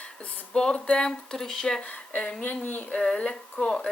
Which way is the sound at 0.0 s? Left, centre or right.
Left.